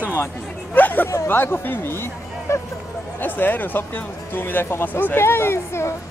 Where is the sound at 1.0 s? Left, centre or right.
Left.